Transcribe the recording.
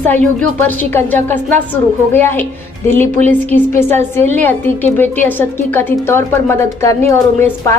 सहयोगियों पर शिकंजा कसना शुरू हो गया है। दिल्ली पुलिस की स्पेशल सेल ने अतीक के बेटे असद की कथित तौर पर मदद करने और उमेश पाल।